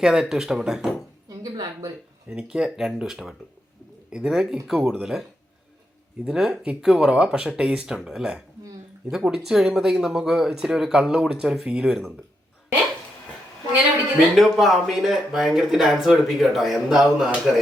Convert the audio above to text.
ഏതാ ഏറ്റവും ഇഷ്ടപ്പെട്ടെ? എനിക്ക് ബ്ലാക്ക്ബെറി. എനിക്ക് രണ്ടും ഇഷ്ടപ്പെട്ടു. ഇതിന് കിക്ക് കൂടുതൽ, ഇതിന് കിക്ക് കുറവാ, പക്ഷെ ടേസ്റ്റ് ഉണ്ട് അല്ലേ? ഇത് കുടിച്ചു കഴിയുമ്പോഴത്തേക്കും നമുക്ക് ഇച്ചിരി ഒരു കള്ള് കുടിച്ച ഒരു ഫീൽ വരുന്നുണ്ട്. ഇങ്ങനെ പിടിക്കുന്ന. മിന്നു ഇപ്പൊ ആമീനെ ഭയങ്കര ഡാൻസ് പഠിപ്പിക്കും കേട്ടോ. എന്താവും ആർക്കറിയാം.